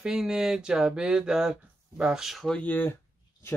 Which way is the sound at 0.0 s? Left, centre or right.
Centre.